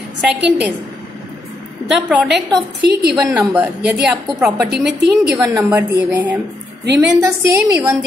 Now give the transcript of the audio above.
Second is the product of three given number, यदि आपको property में तीन गिवन नंबर दिए हुए हैं, remain the same even.